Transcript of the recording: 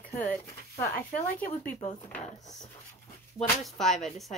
Could, but I feel like it would be both of us. When I was 5, I decided.